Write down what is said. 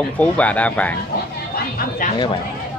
Phong phú và đa dạng các bạn.